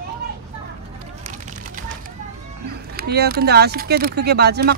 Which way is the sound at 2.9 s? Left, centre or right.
Right.